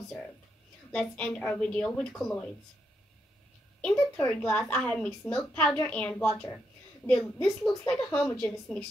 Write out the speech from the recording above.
Observed. Let's end our video with colloids. In the third glass, I have mixed milk powder and water. This looks like a homogeneous mixture.